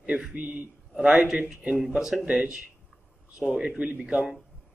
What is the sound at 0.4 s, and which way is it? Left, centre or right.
Speech, right.